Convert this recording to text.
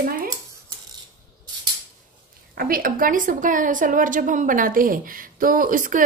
है। अभी अफगानी सलवार जब हम बनाते हैं तो इसको।